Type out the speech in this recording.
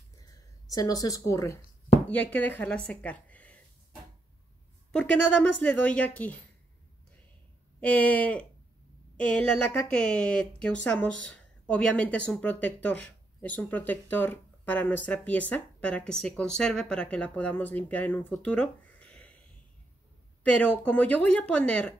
Se nos escurre y hay que dejarla secar. Porque nada más le doy aquí. La laca que usamos obviamente es un protector para nuestra pieza, para que se conserve, para que la podamos limpiar en un futuro. Pero como yo voy a poner